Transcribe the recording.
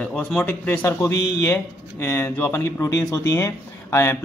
Osmotic pressure को भी ये जो अपन की प्रोटीन्स होती हैं।